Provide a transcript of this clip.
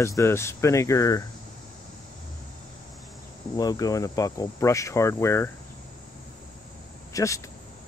Has the Spinegaar logo in the buckle, brushed hardware. Just